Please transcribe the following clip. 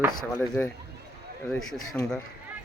যে সুন্দর।